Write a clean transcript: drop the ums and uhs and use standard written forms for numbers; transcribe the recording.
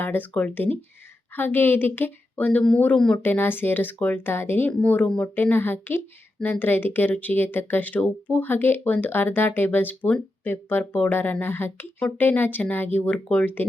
ಆಡಿಸ್ಕೊಳ್ತೀನಿ. ಹಾಗೆ ಇದಕ್ಕೆ ಒಂದು 3 ಮೊಟ್ಟೆನ ಸೇರಿಸ್ಕೊಳ್ತಾ ಇದ್ದೀನಿ. 3 ಮೊಟ್ಟೆನ ಹಾಕಿ ನಂತರ ಇದಕ್ಕೆ ರುಚಿಗೆ ತಕ್ಕಷ್ಟು ಉಪ್ಪು ಹಾಗೆ ಒಂದು ಅರ್ಧ table spoon pepper ಪೌಡರನ್ನು ಹಾಕಿ ಮೊಟ್ಟೆನ ಚೆನ್ನಾಗಿ ಹುರ್ಕೊಳ್ತೀನಿ.